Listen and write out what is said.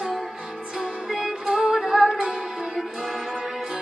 从地图的另一端。